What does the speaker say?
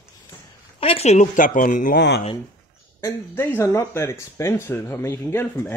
I actually looked up online, and these are not that expensive. I mean, you can get them from